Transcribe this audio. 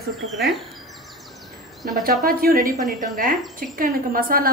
சுட்டுக்கிறேன். நம்ம சப்பாத்தியும் ரெடி பண்ணிட்டோங்க. சிக்கனுக்கு மசாலா.